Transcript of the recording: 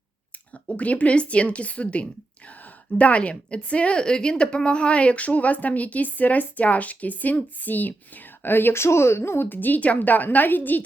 Укріплює стінки судин. Далі, це він допомагає, якщо у вас там якісь розтяжки, синці, якщо, ну, от дітям, да, навіть дітям.